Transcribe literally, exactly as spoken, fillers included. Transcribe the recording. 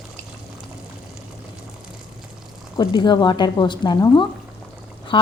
కొద్దిగా వాటర్ పోస్తున్నాను.